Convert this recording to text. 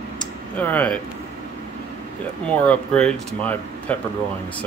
Alright, yet more upgrades to my pepper growing